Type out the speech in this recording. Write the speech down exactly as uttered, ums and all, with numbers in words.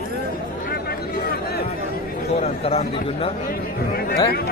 छोरन करान दी जुन्ना। हैं?